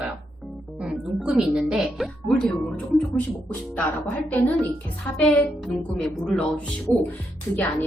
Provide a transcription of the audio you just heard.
눈금이 있는데 물 대용으로 조금 조금씩 먹고 싶다라고 할 때는 이렇게 400 눈금에 물을 넣어주시고, 그게 아니라